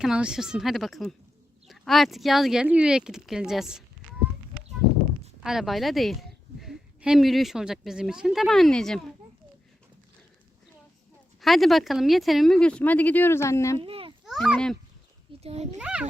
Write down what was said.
Alışırsın. Hadi bakalım. Artık yaz geldi, yürüyerek gidip geleceğiz. Arabayla değil. Hem yürüyüş olacak bizim için, değil mi anneciğim? Hadi bakalım, yeter Ümmü Gülsüm. Hadi gidiyoruz annem. Annem.